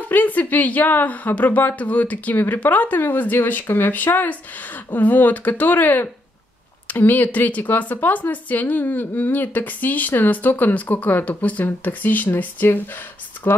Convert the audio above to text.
В принципе, я обрабатываю такими препаратами, вот с девочками общаюсь, вот, которые имеют третий класс опасности, они не токсичны настолько, насколько, допустим, токсичность тех с классом.